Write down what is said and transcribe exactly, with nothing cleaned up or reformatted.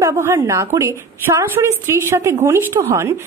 ব্যবহার না করে সরাসরি স্ত্রীর সাথে ঘনিষ্ঠ হন।